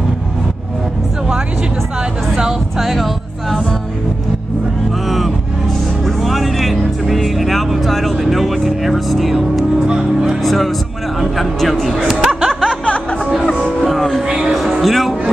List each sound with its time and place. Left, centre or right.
2.8 s speech: centre
6.0 s music: centre
9.8 s music: centre
10.4 s music: centre
11.1 s a sound: centre
13.5 s music: left
13.7 s music: centre